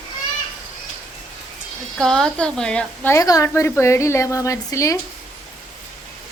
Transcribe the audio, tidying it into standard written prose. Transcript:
കാത്ത മഴ. മഴ കാണുമ്പോ ഒരു പേടിയില്ലേ മാ മനസ്സില്?